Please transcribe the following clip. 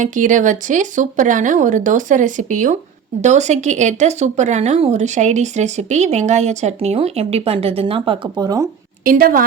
கீரை வச்சு சூப்பரான ஒரு தோசை ரெசிபியும் தோசைக்கு ஏற்ற சூப்பரான ஒரு side dish recipe வெங்காய சட்னியும் எப்படி பண்ணுறதுன்னு தான் பார்க்க போகிறோம். இந்த